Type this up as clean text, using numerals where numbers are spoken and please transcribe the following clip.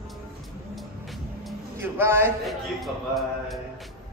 Thank you, bye. Thank you, bye-bye.